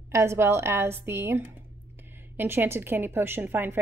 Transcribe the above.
as well as the Enchanted Candy Potion Fine